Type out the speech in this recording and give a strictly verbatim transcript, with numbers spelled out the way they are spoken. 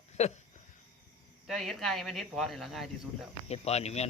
แต่เฮ็ดง่ายแม่นเฮ็ดเพาะนี่ล่ะง่ายที่สุดแล้ว เฮ็ดพอนี่แม่น